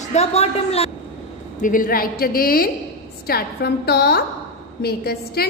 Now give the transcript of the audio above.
The bottom line. We will write again. Start from top. Make a stand.